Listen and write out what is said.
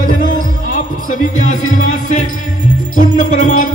आप सभी के आशीर्वाद से पुण्य परमात्मा।